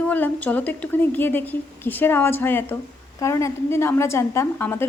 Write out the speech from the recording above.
বললাম চলো তো একটুখানি গিয়ে দেখি কিসের আওয়াজ হয় এত, কারণ এতদিন আমরা জানতাম আমাদের।